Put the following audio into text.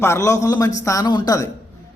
పరలోకంలో మంచి స్థానం ఉంటుంది.